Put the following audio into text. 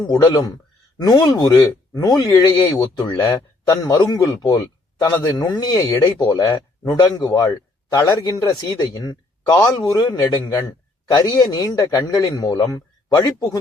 உடலும் நூல் உரு நூல் இழையை ஒத்துள்ள தன் மருங்குல் போல் தனது நுண்ணிய இடை போல நுடங்குவாள் தளர்கின்ற சீதையின் கால் உரு நெடுங்கண் கரிய நீண்ட கண்களின் மூலம். வழிபுகுந்து.